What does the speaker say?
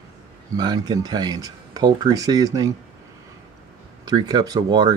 Mine contains poultry seasoning, 3 cups of water.